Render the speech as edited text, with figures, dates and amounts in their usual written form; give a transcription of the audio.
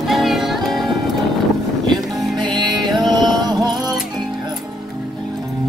Ia mea hoʻi au.